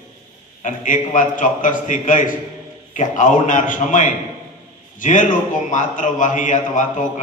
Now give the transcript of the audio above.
અને એક વાત ચોક્કસથી કહીશ કે આવનાર સમય જે લોકો માત્ર વાહિયાત વાતો